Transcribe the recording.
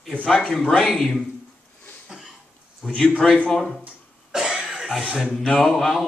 If I can bring him, would you pray for him? I said, no, I